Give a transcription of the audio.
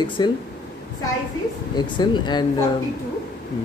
XL. Size is XL and 42.